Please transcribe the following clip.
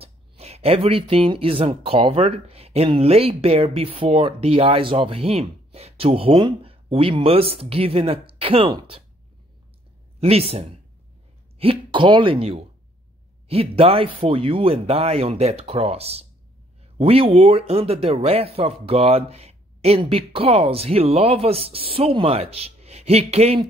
Everything is uncovered and laid bare before the eyes of Him to whom we must give an account. Listen, He calling you. He died for you and I on that cross. We were under the wrath of God, and because He loved us so much, He came.